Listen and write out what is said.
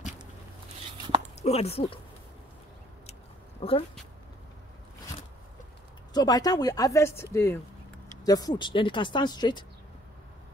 Look at the fruit. Okay. So by the time we harvest the fruit, then it can stand straight.